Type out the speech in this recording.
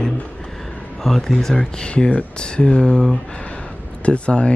Oh, these are cute too. Design.